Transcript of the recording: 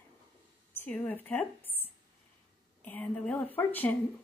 Two of Cups, and the Wheel of Fortune.